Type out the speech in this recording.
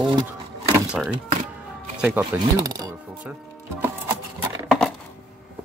Take out the new oil filter.